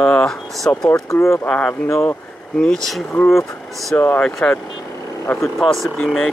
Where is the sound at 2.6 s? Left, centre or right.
Centre.